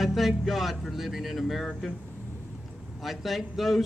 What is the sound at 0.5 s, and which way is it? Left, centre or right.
Speech, centre.